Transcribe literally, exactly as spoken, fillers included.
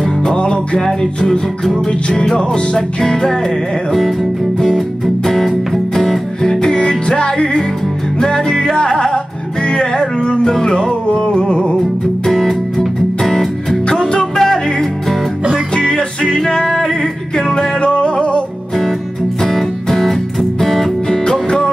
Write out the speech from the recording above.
愚かに続く道の先で一体何が見えるんだろう。言葉にできやしないけれど。心。